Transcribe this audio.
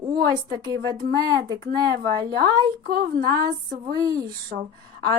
Ось такий ведмедик неваляйко в нас вийшов. А